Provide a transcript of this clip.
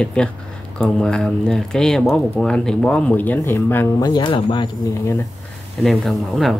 Nhật nha. Còn mà cái bó một con anh thì bó 10 nhánh thì em bán giá là 30.000 nha. Anh em cần mẫu nào.